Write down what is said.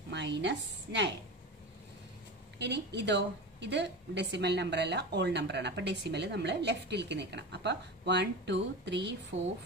-9. ഇനി ഇതോ, ഇത് ഡെസിമൽ നമ്പർ അല്ല, ഓൾ നമ്പറാണ്. അപ്പോൾ ഡെസിമൽ നമ്മൾ ലെഫ്റ്റിലേക്ക് നീക്കണം. അപ്പോൾ 1 2 3 4.